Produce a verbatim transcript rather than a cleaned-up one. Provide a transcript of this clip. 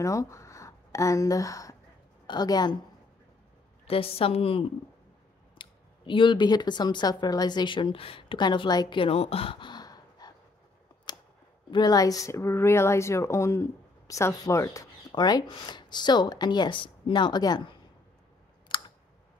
Know, and uh, again, there's some, you'll be hit with some self-realization to kind of like, you know, realize, realize your own self-worth. All right. So, and yes, now again,